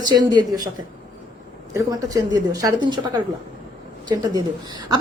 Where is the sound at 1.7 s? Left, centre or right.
Centre.